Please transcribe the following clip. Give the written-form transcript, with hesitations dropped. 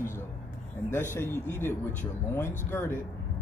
And thus shall you eat it with your loins girded.